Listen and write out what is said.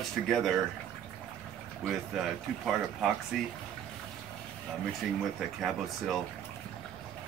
Together with two-part epoxy, mixing with the Cabosil.